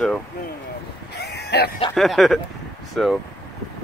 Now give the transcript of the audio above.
So.